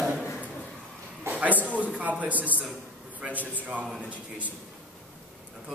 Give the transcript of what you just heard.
High school is a complex system with friendship, drama, and education.